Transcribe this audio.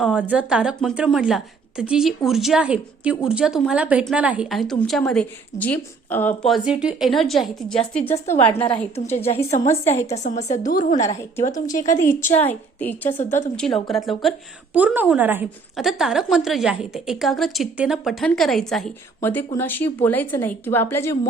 जर तारक मंत्र म्हटला तर ती जी ऊर्जा आहे ती ऊर्जा तुम्हाला भेटणार आहे आणि तुमच्यामध्ये जी पॉझिटिव्ह एनर्जी आहे ती जास्तीत जास्त वाढणार आहे. तुमच्या ज्याही समस्या आहेत त्या समस्या दूर होणार आहे किंवा तुमची एखादी इच्छा आहे ती इच्छासुद्धा तुमची लवकरात लवकर पूर्ण होणार आहे. आता तारक मंत्र जे आहे ते एकाग्र चित्तेनं पठण करायचं आहे. मध्ये कुणाशी बोलायचं नाही किंवा आपलं जे मन